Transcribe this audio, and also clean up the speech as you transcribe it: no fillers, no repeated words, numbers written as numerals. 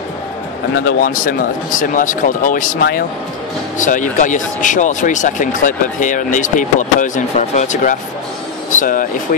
Another one similar is called Always Smile. So you've got your short 3-second clip of here, and these people are posing for a photograph. So if we